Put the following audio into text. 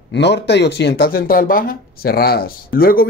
Norte y occidental central baja, cerradas. Luego